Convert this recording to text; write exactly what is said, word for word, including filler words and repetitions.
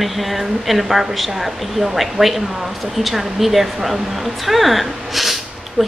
Him in the barbershop, and he don't like waiting long, so he trying to be there for a long time. Well,